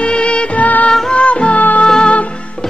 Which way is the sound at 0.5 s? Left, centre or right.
Left.